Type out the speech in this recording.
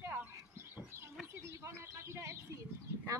Ja, da musste die Yvonne halt mal wieder erziehen. Da